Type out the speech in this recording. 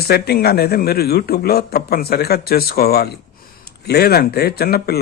Setting అనేది మీరు యూట్యూబ్లో తప్పనిసరిగా చేసుకోవాలి. లేదంటే చిన్నపిల్లలు.